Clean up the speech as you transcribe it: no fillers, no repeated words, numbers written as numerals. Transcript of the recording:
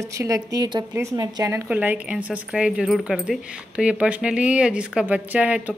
अच्छी लगती है तो प्लीज़ मेरे चैनल को like and subscribe ज़रूर कर दे। तो ये पर्सनली जिसका बच्चा है तो।